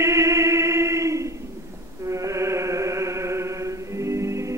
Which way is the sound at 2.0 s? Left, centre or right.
Right.